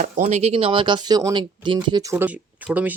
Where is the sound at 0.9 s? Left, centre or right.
Right.